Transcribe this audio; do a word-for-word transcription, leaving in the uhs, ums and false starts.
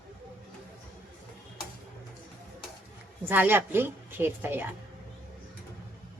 झाली आपली खीर तयार.